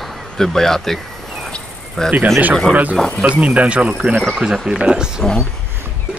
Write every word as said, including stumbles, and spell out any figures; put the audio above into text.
Több a játék. Igen, és akkor az, az minden zsalukőnek a közepébe lesz. Aha.